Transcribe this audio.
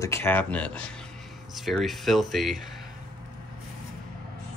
The cabinet, it's very filthy.